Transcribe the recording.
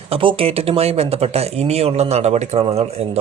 അപ്പോൾ കേറ്ററ്റുമായി ബന്ധപ്പെട്ട ഇനിയുള്ള നടപടിക്രമങ്ങൾ.